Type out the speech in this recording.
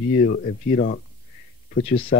You, if you don't put yourself.